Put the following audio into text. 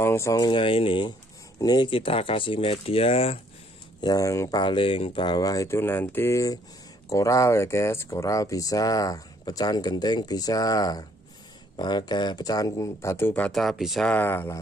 Longsongnya ini kita kasih media yang paling bawah itu nanti koral ya guys, koral bisa, pecahan genting bisa, pakai pecahan batu bata bisa lah.